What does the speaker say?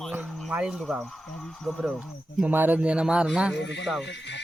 मारीन तुका गबरो. मग मारत नाही ना, मार ना. दुखताव.